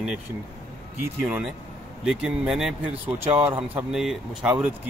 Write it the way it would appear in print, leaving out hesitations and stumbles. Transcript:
की थी उन्होंने, लेकिन मैंने फिर सोचा और हम सब ने मुशावरत की।